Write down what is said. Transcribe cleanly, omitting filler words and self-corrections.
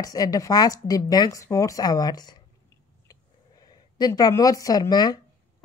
At the first Divyang Sports Awards. Then Pramod Sharma.